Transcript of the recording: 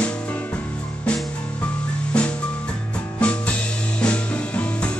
(no speech)